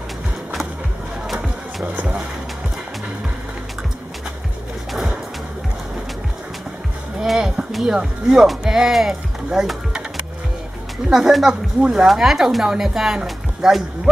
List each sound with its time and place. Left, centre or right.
1.3 s music: centre
4.9 s a sound: centre
7.2 s speech: centre
14.1 s speech: centre